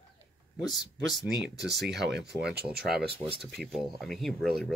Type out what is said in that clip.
Was neat to see how influential Travis was to people. I mean, he really, really